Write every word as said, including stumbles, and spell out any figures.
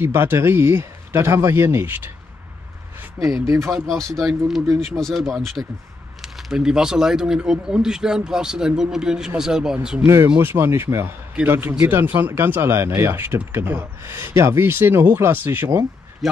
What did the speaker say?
Die Batterie, das haben wir hier nicht. Nee, in dem Fall brauchst du dein Wohnmobil nicht mal selber anstecken. Wenn die Wasserleitungen oben undicht wären, brauchst du dein Wohnmobil nicht mal selber anzünden. Nö, muss man nicht mehr. Geht das geht dann von ganz alleine, genau. Ja, stimmt, genau. Genau. Ja, wie ich sehe, eine Hochlastsicherung.